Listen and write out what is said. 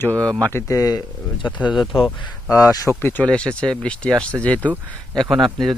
মাটিতে যথাযথ শক্তি চলে এসেছে, বৃষ্টি আসছে যেহেতু। এখন আপনি যদি